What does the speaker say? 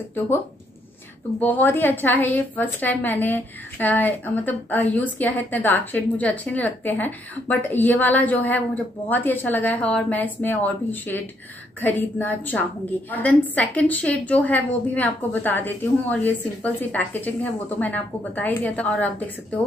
सकते हो। तो बहुत ही अच्छा है ये। फर्स्ट टाइम मैंने मतलब यूज़ किया है। इतने डार्क शेड मुझे अच्छे नहीं लगते हैं, बट ये वाला जो है वो मुझे बहुत ही अच्छा लगा है और मैं इसमें और भी शेड खरीदना चाहूंगी। और then second shade जो है वो भी मैं आपको बता देती हूँ। और ये सिंपल सी पैकेजिंग है, वो तो मैंने आपको बता ही दिया था। और आप देख सकते हो।